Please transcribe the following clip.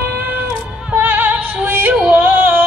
Ramparts we